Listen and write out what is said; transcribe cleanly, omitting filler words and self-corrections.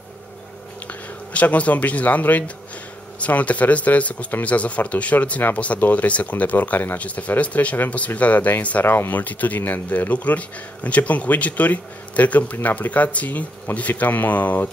Așa cum suntem obișnuiți la Android, sunt mai multe ferestre, se customizează foarte ușor, ținem apăsat 2-3 secunde pe oricare în aceste ferestre și avem posibilitatea de a insera o multitudine de lucruri, începând cu widget-uri, trecând prin aplicații, modificăm.